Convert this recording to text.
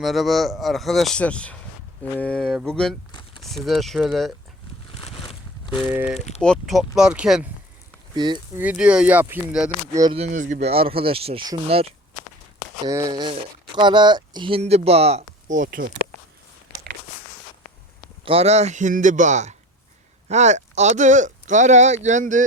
Merhaba arkadaşlar. Bugün size şöyle ot toplarken bir video yapayım dedim. Gördüğünüz gibi arkadaşlar şunlar kara hindiba otu. Kara hindiba. Ha, adı kara, kendi.